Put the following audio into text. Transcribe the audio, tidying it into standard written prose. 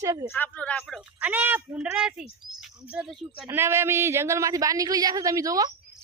આપણો રાપડો. અને ભૂંડરાથી. ભૂંડરા તો શું કરે? અને હવે અમે જંગલમાંથી બહાર નીકળી જશે, તમે જોવો.